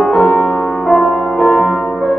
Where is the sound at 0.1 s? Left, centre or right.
Centre.